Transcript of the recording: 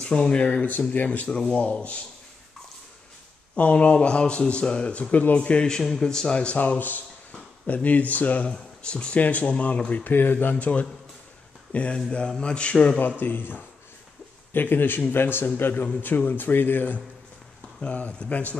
Throne area with some damage to the walls. All in all, the house is it's a good location, good sized house that needs a substantial amount of repair done to it. And I'm not sure about the air conditioning vents in bedroom 2 and 3 there. The vents